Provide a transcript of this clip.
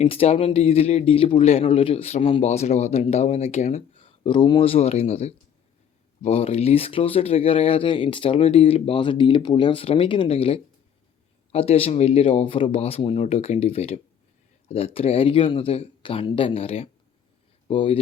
Instalment രീതിയിൽ deal പുള്ള് ചെയ്യാനുള്ളൊരു ശ്രമം ബാഴ്സയുടെ ഭാഗത്ത് ഉണ്ടാവുമെന്നൊക്കെയാണ് റൂമേഴ്സ് പറയുന്നത്. അപ്പോൾ release close trigger ചെയ്യാതെ ഇൻസ്റ്റാൾമെൻറ്റ് രീതിയിൽ Barca deal pull ചെയ്യാൻ ശ്രമിക്കുന്നുണ്ടെങ്കിൽ അത്യാവശ്യം വലിയൊരു ഓഫർ ബാഴ്സ മുന്നോട്ട് വെക്കേണ്ടി വരും. അത് എത്രയായിരിക്കും എന്നത് കണ്ട് തന്നെ അറിയാം. അപ്പോൾ ഇത്.